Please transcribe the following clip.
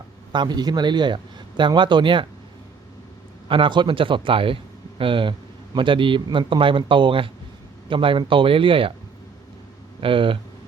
ตาม PE ขึ้นมาเรื่อยๆอ่ะแสดงว่าตัวเนี้ย อนาคตมันจะสดใส เออ มันจะดี มันกำไรมันโตไง กำไรมันโตไปเรื่อยๆอ่ะ เออ